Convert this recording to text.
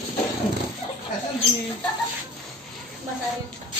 SNG. Mas Arif.